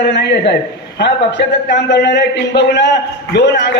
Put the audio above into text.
नाही आहे साहेब, हा पक्षाचंच काम करणार आहे. किंबहुना दोन आघाडी.